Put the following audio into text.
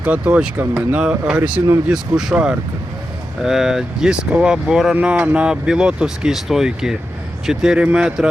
Каточками на агресивному диску Шарк. Дискова борона на білотовській стойці 4 метра.